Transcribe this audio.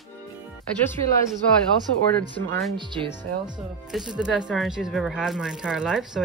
I just realized as well, I also ordered some orange juice. This is the best orange juice I've ever had in my entire life, so.